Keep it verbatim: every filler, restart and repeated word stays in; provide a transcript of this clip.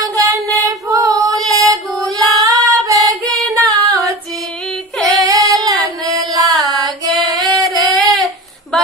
आंगन फूल गुलाब घिनाची खेलन लागे रे।